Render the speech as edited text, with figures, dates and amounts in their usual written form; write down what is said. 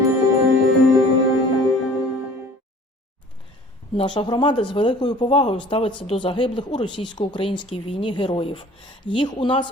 Наша громада з великою повагою ставиться до загиблих у російсько-українській війні героїв. Їх у нас